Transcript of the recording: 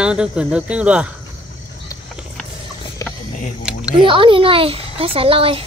Tôi cần tôi kinh rồi. Nhỏ này này, phải xả lôi.